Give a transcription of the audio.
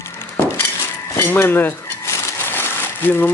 Він у